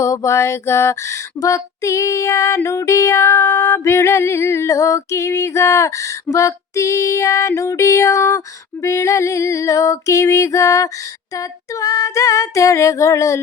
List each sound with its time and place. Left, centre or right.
0.0 s music: left
1.4 s female singing: left
2.6 s music: left
6.3 s female singing: left